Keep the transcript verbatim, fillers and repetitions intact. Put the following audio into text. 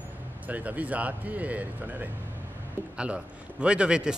Sarete avvisati e ritornerete. Allora, voi dovete